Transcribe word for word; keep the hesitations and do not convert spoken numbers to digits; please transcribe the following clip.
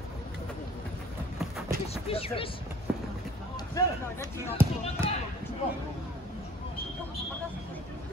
Кыш, кыш, кыш.